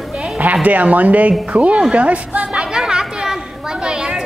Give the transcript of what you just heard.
Half day on Monday? Cool, guys. I got half day on Monday and